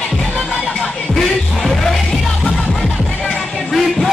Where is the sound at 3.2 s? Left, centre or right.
Centre.